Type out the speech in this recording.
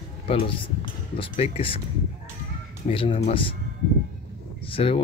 Para los peques. Miren nada más. Se ve.